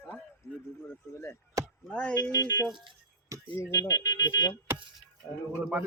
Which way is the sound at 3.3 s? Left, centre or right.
Right.